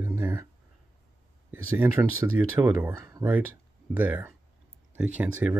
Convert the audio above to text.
In there is the entrance to the utilidor, right there. You can't see it